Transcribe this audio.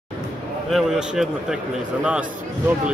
Evo još jedna tekma iza nas. Dobili